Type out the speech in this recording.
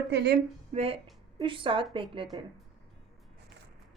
Örtelim ve 3 saat bekletelim.